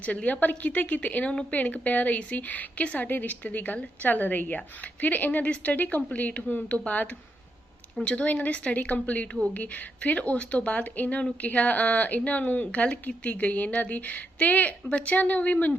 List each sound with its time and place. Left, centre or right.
0.0 s a woman's voice: left